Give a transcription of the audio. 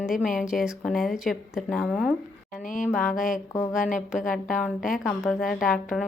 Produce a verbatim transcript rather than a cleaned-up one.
మేము చేసుకునేది చెప్తున్నాము. కానీ బాగా ఎక్కువగా నొప్పి గట్టా ఉంటే కంపల్సరీ డాక్టర్.